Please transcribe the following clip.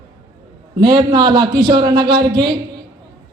నేర్నాల కిషోర్ అన్న గారికి.